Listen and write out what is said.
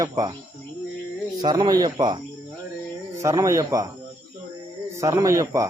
Ayyappa சரணமையப்பா, சரணமையப்பா, சரணமையப்பா.